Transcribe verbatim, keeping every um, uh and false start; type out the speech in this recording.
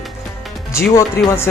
G O three one.